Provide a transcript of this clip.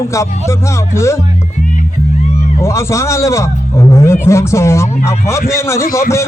กับต้นข้าวถือ โอ้เอาสองอันเลยบ่ โอ้โหควงสอง เอาขอเพลงหน่อยที่ขอเพลง